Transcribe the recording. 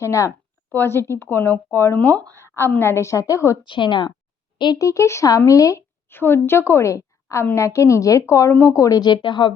না, পজিটিভ কোনো কর্ম আপনাদের সাথে হচ্ছে না। এটিকে সামলে সহ্য করে আপনাকে নিজের কর্ম করে যেতে হবে।